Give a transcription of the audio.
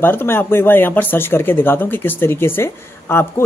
तो मैं आपको एक बार यहाँ पर सर्च करके दिखाता हूँ कि किस तरीके से आपको।